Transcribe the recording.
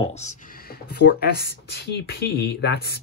For STP, that's